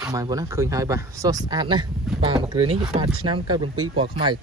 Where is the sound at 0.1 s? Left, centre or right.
Centre.